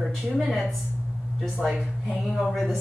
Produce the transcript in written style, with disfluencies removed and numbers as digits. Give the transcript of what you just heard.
For 2 minutes, just like hanging over the